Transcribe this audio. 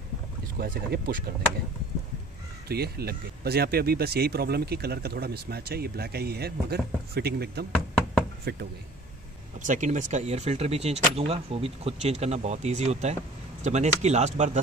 इसको ऐसे करके पुश कर देंगे तो ये लग गई। बस यहाँ पे अभी बस यही प्रॉब्लम है कि कलर का थोड़ा मिसमैच है, ये ब्लैक है ही है, मगर फिटिंग में एकदम फिट हो गई। अब सेकंड में इसका एयर फिल्टर भी चेंज कर दूंगा, वो भी खुद चेंज करना बहुत ईजी होता है। जब मैंने इसकी लास्ट बार 10